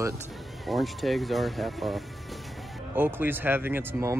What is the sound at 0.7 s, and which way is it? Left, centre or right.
Speech, centre.